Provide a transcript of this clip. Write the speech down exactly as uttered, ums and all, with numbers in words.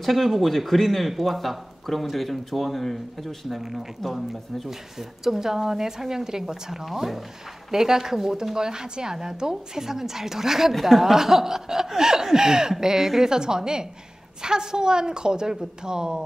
책을 보고 이제 그린을 뽑았다. 그런 분들에게 좀 조언을 해주신다면 어떤 음. 말씀 해주고 싶으세요? 좀 전에 설명드린 것처럼 네. 내가 그 모든 걸 하지 않아도 세상은 잘 돌아간다. 네, 그래서 저는 사소한 거절부터.